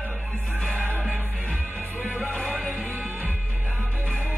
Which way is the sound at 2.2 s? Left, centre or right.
Left.